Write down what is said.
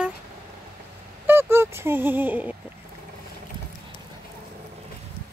Kuckuck.